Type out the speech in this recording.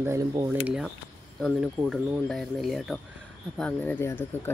എന്തായാലും പോകണില്ല, ഒന്നിനും കൂടണമുണ്ടായിരുന്നില്ല കേട്ടോ. അപ്പോൾ അങ്ങനെ അതൊക്കെ.